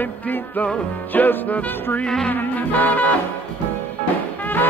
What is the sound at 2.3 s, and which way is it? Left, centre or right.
Music, left.